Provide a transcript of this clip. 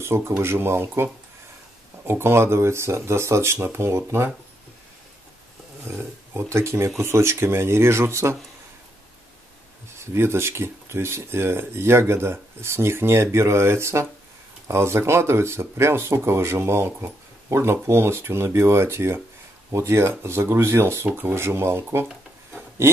Соковыжималку. Укладывается достаточно плотно. Вот такими кусочками они режутся. Веточки, то есть ягода с них не обирается, а закладывается прямо в соковыжималку. Можно полностью набивать ее. Вот я загрузил соковыжималку.